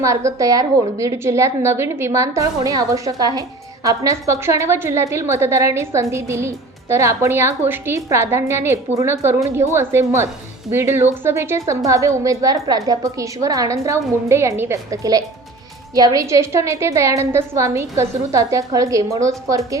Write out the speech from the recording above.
मार्ग तयार होऊन बीड जिल्ह्यात नवीन विमानतळ होणे आवश्यक आहे. आपणास पक्षाने व जिल्ह्यातील मतदारांनी संधी दिली तर आपण या गोष्टी प्राधान्याने पूर्ण करून घेऊ, असे मत बीड लोकसभेचे संभाव्य उमेदवार प्राध्यापक ईश्वर आनंदराव मुंडे यांनी व्यक्त केले. यावेळी ज्येष्ठ नेते दयानंद स्वामी, कचरू तात्या खळगे, मनोज फरके.